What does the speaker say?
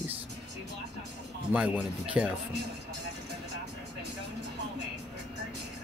You might want to be careful.